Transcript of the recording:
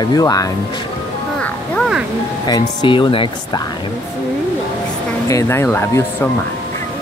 You, Ange. Love you, Ange. And see you next time. See you next time. And I love you so much.